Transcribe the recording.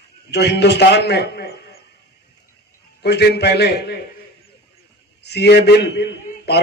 जो हिंदुस्तान में कुछ दिन पहले सीए बिल।